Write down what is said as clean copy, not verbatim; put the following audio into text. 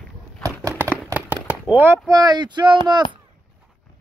Опа, и что у нас?